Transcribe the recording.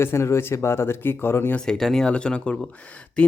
রয়েছে বা তাদের কী করণীয় সেইটা নিয়ে আলোচনা করব। 3।